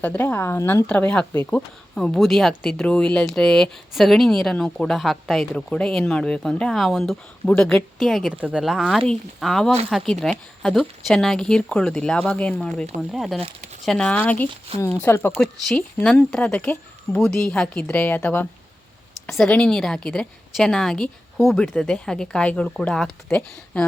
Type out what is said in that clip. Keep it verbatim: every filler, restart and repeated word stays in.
ಆ ನಂತರವೇ ಹಾಕಬೇಕು. ಬೂದಿ ಹಾಕ್ತಿದ್ರು, ಇಲ್ಲದಿದ್ದರೆ ಸಗಣಿ ನೀರನ್ನು ಕೂಡ ಹಾಕ್ತಾಯಿದ್ರು ಕೂಡ ಏನು ಮಾಡಬೇಕು ಅಂದರೆ, ಆ ಒಂದು ಬುಡ ಗಟ್ಟಿಯಾಗಿರ್ತದಲ್ಲ, ಆ ರೀ ಆವಾಗ ಹಾಕಿದರೆ ಅದು ಚೆನ್ನಾಗಿ ಹೀರ್ಕೊಳ್ಳೋದಿಲ್ಲ. ಆವಾಗ ಏನು ಮಾಡಬೇಕು ಅಂದರೆ, ಅದನ್ನು ಚೆನ್ನಾಗಿ ಸ್ವಲ್ಪ ಕೊಚ್ಚಿ ನಂತರ ಅದಕ್ಕೆ ಬೂದಿ ಹಾಕಿದರೆ ಅಥವಾ ಸಗಣಿ ನೀರು ಹಾಕಿದರೆ ಚೆನ್ನಾಗಿ ಹೂ ಬಿಡ್ತದೆ, ಹಾಗೆ ಕಾಯಿಗಳು ಕೂಡ ಆಗ್ತದೆ.